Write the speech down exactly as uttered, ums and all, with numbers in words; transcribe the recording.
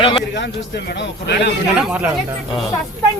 మీరు కానీ చూస్తే మేడం, ఒక రోజు మాట్లాడండి. సస్పెండ్.